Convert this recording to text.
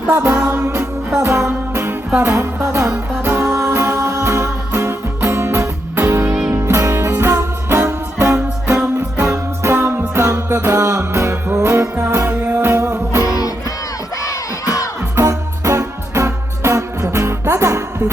빠밤 빠밤 빠밤 빠밤 빠밤. 쌈 쌈 쌈 쌈 쌈 쌈 쌈 또 다음에 볼까요? 따닥.